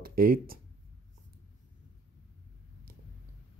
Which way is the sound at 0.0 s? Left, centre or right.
Right.